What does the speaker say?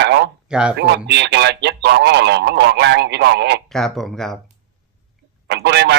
เอา ครับ ถือว่า ผม ตีกันละ72นั่นน่ะมันออกล่างพี่น้องเอ้ย ครับผมครับ มันผู้ใดมา